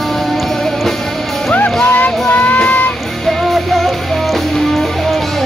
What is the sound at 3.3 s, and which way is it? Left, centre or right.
Music, centre.